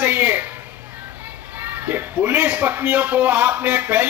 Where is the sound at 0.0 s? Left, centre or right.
Centre.